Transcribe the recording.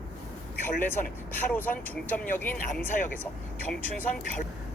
별내선은 8호선 종점역인 암사역에서 경춘선 별.